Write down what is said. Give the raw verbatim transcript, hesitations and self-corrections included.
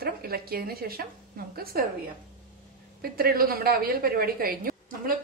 ഇളക്കിയതിന് ശേഷം നമുക്ക് സെർവ് ചെയ്യാം. അപ്പൊ ഇത്രയേ ഉള്ളൂ, നമ്മുടെ അവിയൽ പരിപാടി കഴിഞ്ഞു. നമ്മൾ.